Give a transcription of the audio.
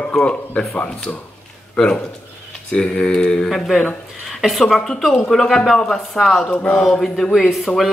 È falso. Però se... È vero. E soprattutto con quello che abbiamo passato, Covid, questo, quell'altro.